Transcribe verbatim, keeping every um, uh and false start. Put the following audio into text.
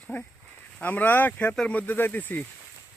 আমরা ক্ষেতের মধ্যে যাইতেছি।